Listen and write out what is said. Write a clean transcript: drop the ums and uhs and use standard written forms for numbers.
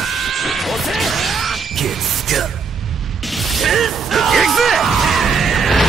押せ。ゲツか。行くぜ。